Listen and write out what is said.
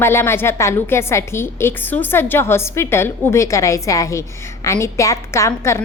मला माझ्या तालुक्यासाठी एक सुसज्ज हॉस्पिटल उभे करायचे आहे आणि त्यात काम.